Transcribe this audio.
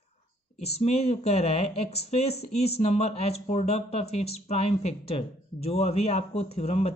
इसमें कह रहा है express each number as product of its prime factor. जो अभी आपको थ्योरम।